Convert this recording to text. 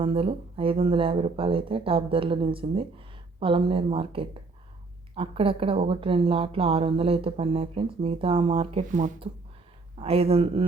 500, 550 రూపాయలు అయితే టాప్ ధరలో నిలిచింది పలమనేరు మార్కెట్. అక్కడక్కడ ఒకటి రెండు లాట్లు 600 అయితే పడినాయి ఫ్రెండ్స్. మిగతా మార్కెట్ మొత్తం ఐదు.